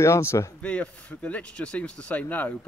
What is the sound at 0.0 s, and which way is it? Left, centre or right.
Speech, left.